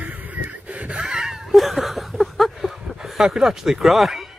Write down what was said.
I could actually cry.